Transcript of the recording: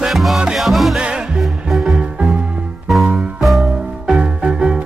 Se pone a valer.